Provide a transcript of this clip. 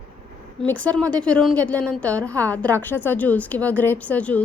मिक्सरमध्ये फिरवून घेतल्यानंतर हा द्राक्षाचा ज्यूस किंवा ग्रेप्सचा ज्यूस.